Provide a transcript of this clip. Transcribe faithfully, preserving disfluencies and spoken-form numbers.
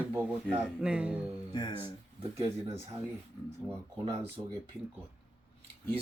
보고 딱 네. 그 예. 느껴지는 상이 정말 고난 속의 핀 꽃.